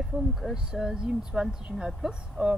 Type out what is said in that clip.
Funk ist 27,5 plus.